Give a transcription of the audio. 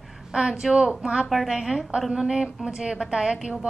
जो वहाँ पढ़ रहे हैं और उन्होंने मुझे बताया कि वो।